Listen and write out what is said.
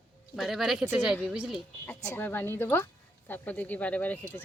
বারে বারে খেতে চাইবি, বুঝলি? আচ্ছা। একবার বানিয়ে দেবো, তারপর দেখবি বারে বারে খেতে।